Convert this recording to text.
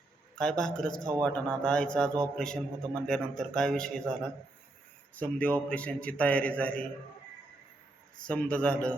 काय भाकरच खाऊ वाटाना. आता आईचं आज ऑपरेशन होतं म्हणल्यानंतर काय विषय झाला, समधी ऑपरेशनची तयारी झाली, समद झालं.